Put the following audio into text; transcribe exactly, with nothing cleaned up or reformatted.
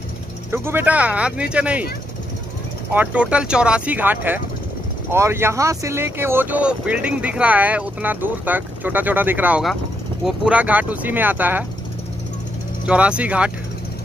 डुगू बेटा हाथ नीचे नहीं। और टोटल चौरासी घाट है। और यहाँ से लेके वो जो बिल्डिंग दिख रहा है उतना दूर तक, छोटा छोटा दिख रहा होगा, वो पूरा घाट उसी में आता है, चौरासी घाट।